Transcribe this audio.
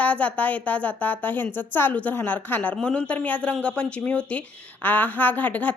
जाता येता जाता आता ह्यांचं चालूच राहणार खाणार. म्हणून तर मी आज रंगपंचमी होती, हा घाट घात.